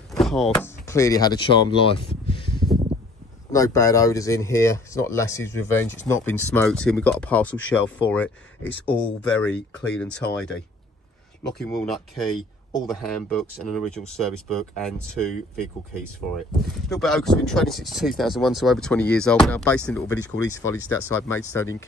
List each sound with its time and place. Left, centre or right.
0.1 s a sound: centre
0.8 s speech: centre
11.5 s speech: centre
16.9 s speech: centre